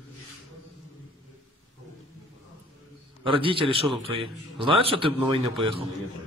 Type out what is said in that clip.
Родители, что там твои? Знают, что ты на войну поехал?